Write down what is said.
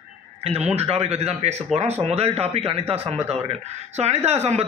இந்த மூன்று டாபிக் பற்றி தான் பேச போகிறோம். ஸோ முதல் டாபிக் அனிதா சம்பத் அவர்கள். ஸோ அனிதா சம்பத்.